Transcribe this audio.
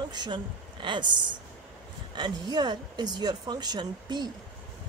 Function S, and here is your function P.